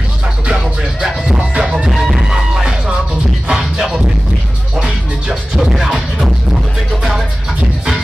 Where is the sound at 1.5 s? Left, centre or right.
Centre.